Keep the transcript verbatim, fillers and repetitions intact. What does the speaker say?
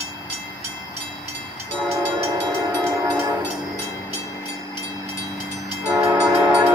(no speech)